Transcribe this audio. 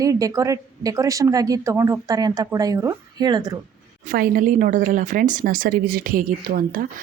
ಡೆಕೋರೇಷನ್ಗಾಗಿ ತೊಗೊಂಡು ಹೋಗ್ತಾರೆ ಅಂತ ಕೂಡ ಇವರು ಹೇಳಿದ್ರು. ಫೈನಲಿ ನೋಡಿದ್ರಲ್ಲ friends, nursery visit ಹೇಗಿತ್ತು ಅಂತ.